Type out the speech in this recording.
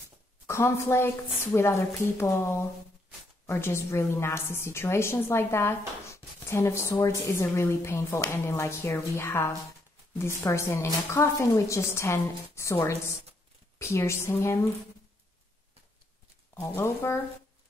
conflicts with other people or just really nasty situations like that. Ten of Swords is a really painful ending. Like here we have this person in a coffin with just 10 swords piercing him all over.